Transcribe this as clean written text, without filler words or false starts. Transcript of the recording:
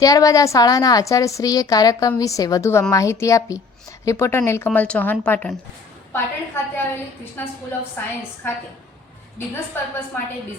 ત્યારબાદ આ શાળાના આચાર્યશ્રીએ કાર્યક્રમ વિશે વધુ માહિતી આપી. રિપોર્ટર નીલકમલ ચૌહાણ, પાટણ. પાટણ ખાતે આવેલી કૃષ્ણા school of science ખાતે બિઝનેસ પર્પઝ માટે.